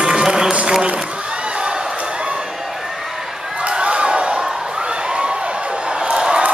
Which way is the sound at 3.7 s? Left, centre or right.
Right.